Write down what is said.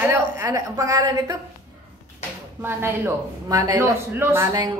Ano ang pangalan nito? Manay Lo. Manay Los, Los. Manay.